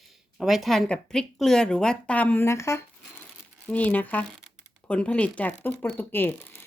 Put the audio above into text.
เอาไว้ทานกับพริกเกลือหรือว่าตำนะคะ นี่นะคะ ผลผลิตจากตุ๊กโปรตุเกส